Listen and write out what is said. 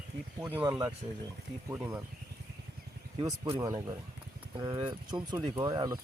কি পরিমাণ লাগছে, যে কি পরিমাণ, হিউজ পরিমাণ একবারে। চুলচুলি কয় আর।